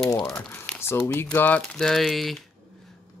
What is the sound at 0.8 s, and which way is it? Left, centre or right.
Speech, left.